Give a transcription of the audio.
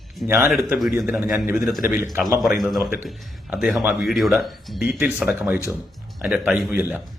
ഞാനെടുത്ത video എന്തിനാണ് ഞാൻ നബിദിനത്തിന്റെ പേരിൽ കള്ളം പറയുന്നതെന്ന് പറഞ്ഞിട്ട് അദ്ദേഹം ആ വീഡിയോയുടെ ഡീറ്റെയിൽസ് അടക്കം അയച്ചു തന്നു, അതിന്റെ ടൈമും എല്ലാം.